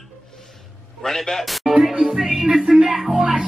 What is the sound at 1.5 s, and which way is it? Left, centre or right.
Music, centre.